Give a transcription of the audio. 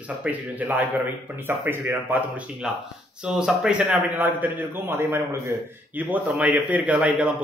Surprise video எல்லாம் அதுக்கு wait பண்ணி சர்ப்ரைஸ் வீடியோ பார்த்து முடிச்சிட்டிங்களா? ஸோ சர்ப்ரைஸ் என்ன அப்படின்னு எல்லாருக்கும் தெரிஞ்சிருக்கும். அதே மாதிரி உங்களுக்கு இது போக மாதிரி எப்போ இருக்கிறதெல்லாம் இருக்க தான்.